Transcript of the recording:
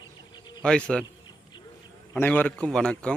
Hi sir, அனைவருக்கும் வணக்கம்.